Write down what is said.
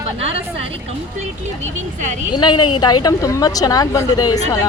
Banaras sari, completely weaving sari. ಇಲ್ಲ ಇಲ್ಲ, ಇದು ಐಟಮ್ ತುಂಬ ಚೆನ್ನಾಗಿ ಬಂದಿದೆ ಈ ಸಲ.